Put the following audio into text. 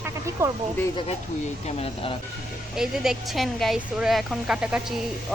কাটাকাটি করব। এই জায়গায় তুই এই ক্যামেরা দাঁড়া। এই যে দেখছেন গাইস, ওরা এখন কাটাকাটি।